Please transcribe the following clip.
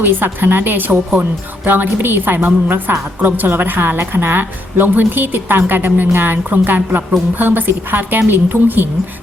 วีศักดิ์ธนเดโชพล รองอธิบดีฝ่ายบำรุงรักษากรมชลประทานและคณะ ลงพื้นที่ติดตามการดำเนินงานโครงการปรับปรุงเพิ่มประสิทธิภาพแก้มลิงทุ่งหิน